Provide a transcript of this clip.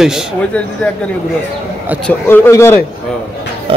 ওই যে এক গাড়ি। আচ্ছা, ওই ঘরে।